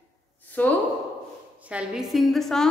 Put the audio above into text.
So, shall we sing the song?